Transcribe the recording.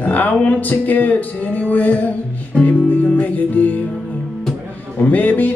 I want a ticket anywhere. Maybe we can make a deal. Or maybe.